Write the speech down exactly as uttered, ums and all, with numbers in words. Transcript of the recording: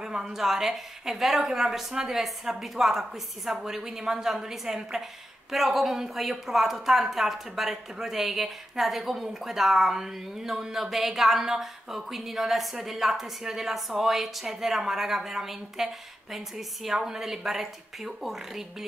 Mangiare. È vero che una persona deve essere abituata a questi sapori, quindi mangiandoli sempre, però comunque io ho provato tante altre barrette proteiche nate comunque da mm, non vegan, eh, quindi non dal siero del latte, al siero della soia eccetera, ma raga, veramente penso che sia una delle barrette più orribili.